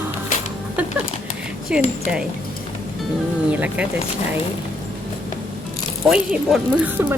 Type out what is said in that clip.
ชื่นใจ นี่แล้วก็จะใช้ โอ้ยบดมือมัน